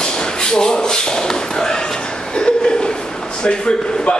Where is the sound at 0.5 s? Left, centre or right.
Centre.